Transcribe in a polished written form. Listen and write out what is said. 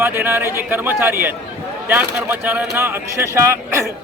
देणारे जे कर्मचारी आहेत, त्या कर्मचाऱ्यांना अक्षरशः.